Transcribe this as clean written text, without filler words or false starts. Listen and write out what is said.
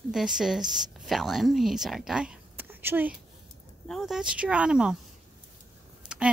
This is Felon. He's our guy. Actually, no, that's Geronimo.